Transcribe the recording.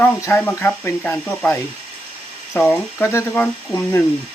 ต้องใช้บังคับเป็นการทั่วไป 2. เกษตรกรกลุ่มหนึ่ง